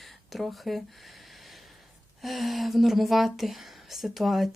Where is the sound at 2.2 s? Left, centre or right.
Centre.